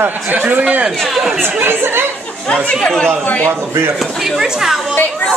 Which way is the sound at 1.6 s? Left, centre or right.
Right.